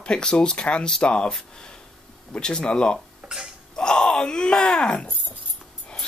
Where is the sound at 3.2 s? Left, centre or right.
Centre.